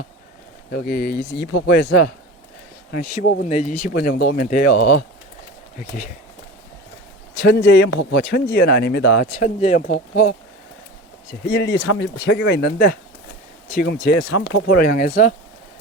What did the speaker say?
여기 이 폭포에서 한 15분 내지 20분 정도 오면 돼요. 여기 천제연 폭포, 천지연 아닙니다. 천제연 폭포 1, 2, 3, 3개가 있는데 지금 제3폭포를 향해서